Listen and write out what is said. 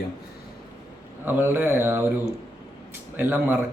അവളുടെ ആ ഒരു എല്ലാം.